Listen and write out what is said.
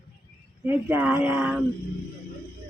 Sitaram.